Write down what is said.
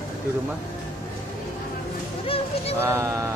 Di rumah. Wah.